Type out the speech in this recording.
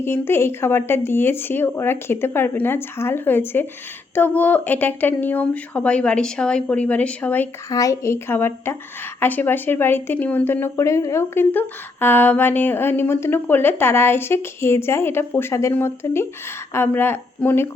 কিন্তু এই খাবারটা দিয়েছি, ওরা খেতে পারবে না, ঝাল হয়েছে। তবুও এটা একটা নিয়ম, সবাই বাড়ির সবাই পরিবারের সবাই খায় এই খাবারটা। আশেপাশের বাড়িতে নিমন্ত্রণ করেও কিন্তু মানে নিমন্ত্রণ করলে তারা এসে খেয়ে যায়। এটা প্রসাদের মতনই আমরা মনে।